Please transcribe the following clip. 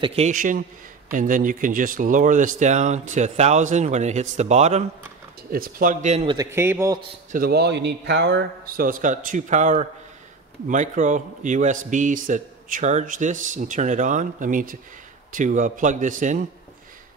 And then you can just lower this down to 1,000 when it hits the bottom. It's plugged in with a cable to the wall. You need power, so it's got two power micro USBs that charge this and turn it on. I mean, to plug this in.